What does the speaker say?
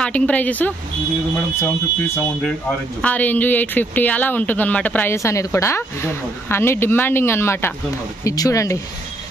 Starting prices? ಇದು madam 750, 700 ఆ range. ఆ రేంజ్ 850 అలా ఉంటుంది అనమాట ప్రైజెస్ అనేది కూడా. ಇದೊಂದು ನೋಡಿ. అన్ని డిమాండింగ్ అనమాట. ಇದೊಂದು ನೋಡಿ. ఇది చూడండి.